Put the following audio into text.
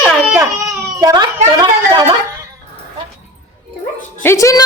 ए Chinnu.